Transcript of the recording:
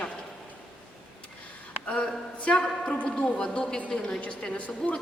Ця прибудова до південної частини собору.